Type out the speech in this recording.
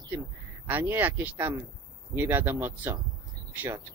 Tym, a nie jakieś tam nie wiadomo co w środku.